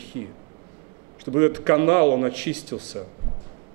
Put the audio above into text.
Чтобы этот канал, он очистился.